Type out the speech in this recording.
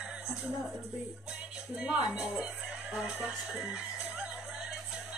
I don't know, it'll be lime or grass cuttings.